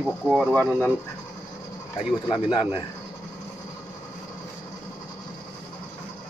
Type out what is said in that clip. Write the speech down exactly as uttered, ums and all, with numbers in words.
Pokok ruang nan kayu telaminan.